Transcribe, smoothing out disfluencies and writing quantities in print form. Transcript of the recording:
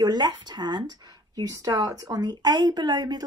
Your left hand, you start on the A below middle.